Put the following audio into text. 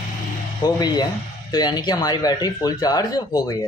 हो गई है, तो यानी कि हमारी battery full charge हो गई है।